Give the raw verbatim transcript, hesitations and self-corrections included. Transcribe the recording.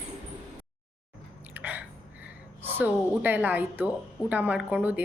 So ಊಟ ಎಲ್ಲ ಆಯಿತು. ಊಟ ಮಾಡಿಕೊಂಡು.